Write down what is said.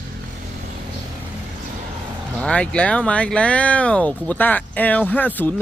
มาอีกแล้วมาอีกแล้วคูโบต้า L501